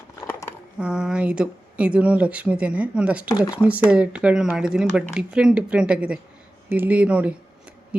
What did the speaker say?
ಇದೂ ಲಕ್ಷ್ಮೀದೇನೆ. ಒಂದಷ್ಟು ಲಕ್ಷ್ಮೀ ಸೆಟ್ಗಳನ್ನ ಮಾಡಿದ್ದೀನಿ, ಬಟ್ ಡಿಫ್ರೆಂಟ್ ಡಿಫ್ರೆಂಟಾಗಿದೆ. ಇಲ್ಲಿ ನೋಡಿ.